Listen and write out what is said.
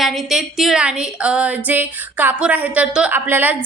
आणि ते तीळ आणि जे कापूर आहे तर तो आपल्याला.